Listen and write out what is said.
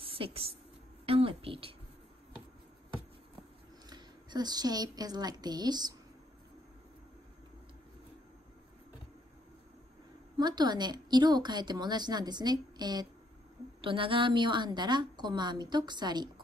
6 and repeat. So the shape is like this. あとはね、色を変えても同じなんですね。長編みを編んだら細編みと鎖。